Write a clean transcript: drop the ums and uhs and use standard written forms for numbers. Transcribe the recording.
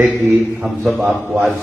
कि हम सब आपको आज।